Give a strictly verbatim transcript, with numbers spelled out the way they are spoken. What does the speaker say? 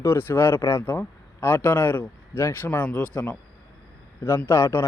గుంటూరు శివారు ప్రాంతం ఆటోనగర్ జంక్షన్ మనం చూస్తున్నాం. ఇదంతా ఆటోనగర్.